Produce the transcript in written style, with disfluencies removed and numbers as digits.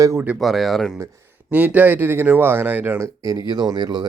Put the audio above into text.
കൂട്ടി പറയാറുണ്ട്. നീറ്റായിട്ടിരിക്കുന്ന ഒരു വാഹനമായിട്ടാണ് എനിക്ക് തോന്നിയിട്ടുള്ളത്.